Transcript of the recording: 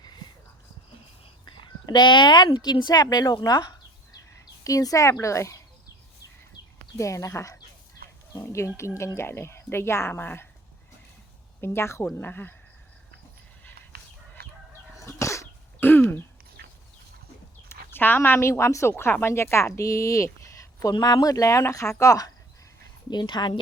แดนกินแซบเลยลูกเนาะ กินแซบเลย แดนนะคะ ยืนกินกันใหญ่เลย ได้ยามา เป็นยาขนนะคะ เช้ามามีความสุขค่ะ บรรยากาศดี ฝนมามืดแล้วนะคะ ก็ยืนทาน